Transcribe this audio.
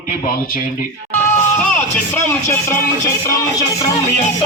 బాగు చేయండి. చిత్రం చిత్రం చిత్రం చిత్రం.